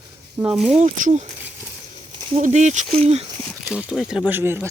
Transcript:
Намочу водичкою. Цього то і треба ж вирвати.